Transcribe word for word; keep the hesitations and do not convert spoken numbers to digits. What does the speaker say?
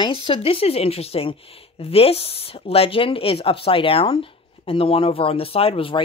So this is interesting. This legend is upside down, and the one over on the side was right.